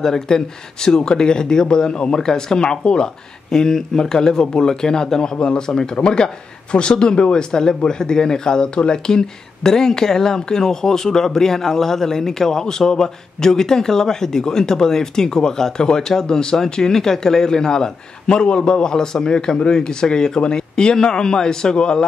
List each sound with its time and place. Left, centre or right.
0.0 s speech: centre